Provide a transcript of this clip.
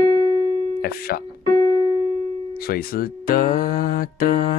F sharp，所以是的的。